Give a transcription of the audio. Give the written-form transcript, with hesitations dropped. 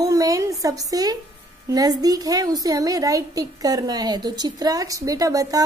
Man सबसे नजदीक है उसे हमें राइट टिक करना है। तो चित्राक्ष बेटा बताओ।